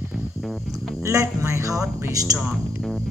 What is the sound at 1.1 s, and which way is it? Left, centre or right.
Speech, right.